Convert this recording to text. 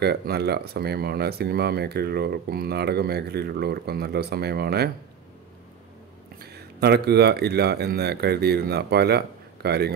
നല്ല സമയമാണ്. സിനിമാ മേഖലയിലുള്ളവർക്കും നാടക മേഖലയിലുള്ളവർക്കും നല്ല സമയമാണ്. നടക്കുക ഇല്ല എന്ന് കരുതിയിരുന്ന പല കാര്യങ്ങളും.